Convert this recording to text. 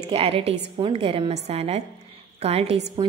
അര ടീസ്പൂൺ ഗരം മസാല, കാൽ ടീസ്പൂൺ.